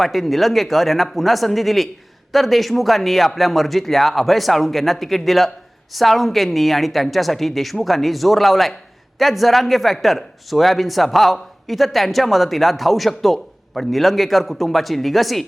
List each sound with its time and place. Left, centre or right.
0.0 s speech: centre